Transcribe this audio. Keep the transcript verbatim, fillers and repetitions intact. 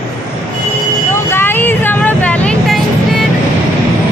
তো গাইজ, আমরা Valentine's day.